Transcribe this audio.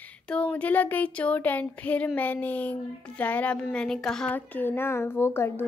तो मुझे लग गई चोट। एंड फिर मैंने ज़ायरा भी मैंने कहा कि ना वो कर दूँ।